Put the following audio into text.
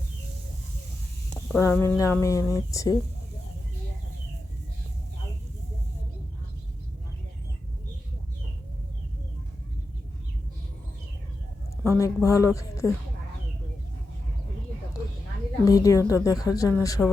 তারপর আমি নামিয়ে নিচ্ছি। অনেক ভালো খেতে। ভিডিওটা দেখার জন্য সবাই।